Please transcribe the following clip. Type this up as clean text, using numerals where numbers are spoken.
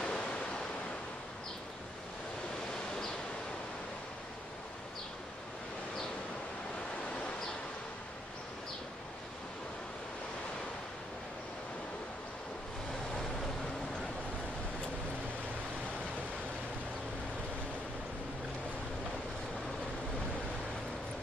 (no speech)